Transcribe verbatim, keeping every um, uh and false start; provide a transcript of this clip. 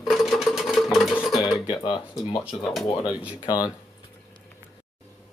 And just uh, get that, as much of that water out as you can.